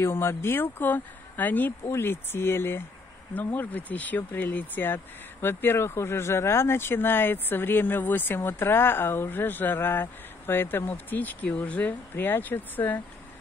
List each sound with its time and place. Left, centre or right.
0.0 s speech: left
1.9 s speech: left
3.5 s speech: left